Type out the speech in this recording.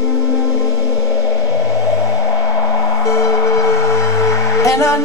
And I